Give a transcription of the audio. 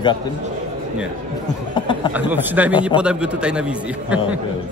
Tym? Nie. Albo przynajmniej nie podam go tutaj na wizji. Okej.